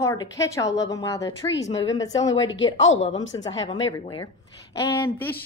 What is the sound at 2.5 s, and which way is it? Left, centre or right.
Speech, left.